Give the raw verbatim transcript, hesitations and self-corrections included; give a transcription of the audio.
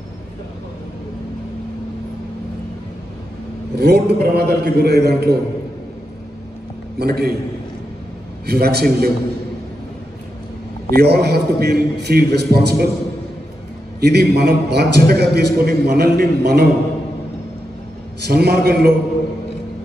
Road ప్రమాదాలకి గురయ్యే దాంట్లో మనకి వ్యాక్సిన్ లేవు. We all have to feel feel responsible. ఇది మనం బాధ్యతగా తీసుకొని మనల్ని మనం సన్మార్గంలో.